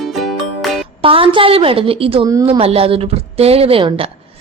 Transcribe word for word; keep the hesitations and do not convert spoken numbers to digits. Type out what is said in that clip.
പാഞ്ചാലിമേടിന് ഇതൊന്നുമല്ലാതൊരു പ്രത്യേകതയുണ്ട്.